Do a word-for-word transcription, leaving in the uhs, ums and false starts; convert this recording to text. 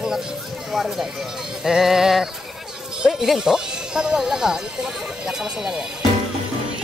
終わるみたいで。へえ。え、イベント？多分なんか言ってますよ。やっかもしんないね。